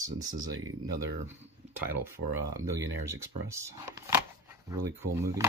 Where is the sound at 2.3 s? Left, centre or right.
Right.